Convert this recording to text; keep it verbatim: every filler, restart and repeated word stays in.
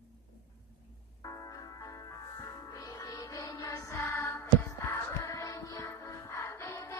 Believe in yourself, there's power in you. Have faith.